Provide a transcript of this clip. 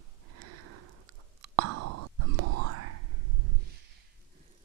All the more.